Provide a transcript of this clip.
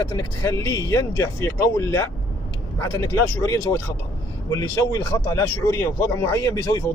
انك تخليه ينجح في قول لا، معناته انك لا شعوريا سويت خطأ، واللي يسوي الخطأ لا شعوريا في وضع معين بيسوي في.